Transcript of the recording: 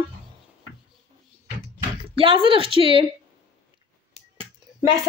Yazırıq ki, məsələn,